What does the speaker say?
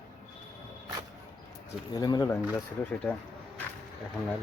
যে এলোমেলো লাইনগুলো ছিল সেটা এখন।